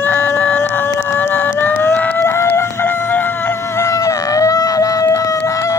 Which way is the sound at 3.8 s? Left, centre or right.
Left.